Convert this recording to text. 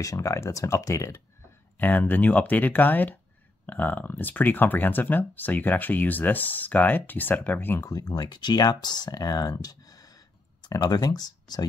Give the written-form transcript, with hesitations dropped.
Guide that's been updated. And the new updated guide is pretty comprehensive now. So you could actually use this guide to set up everything, including like GApps and other things. So